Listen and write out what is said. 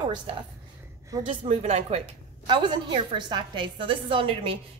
Stuff. We're just moving on quick. I wasn't here for stock day, so this is all new to me.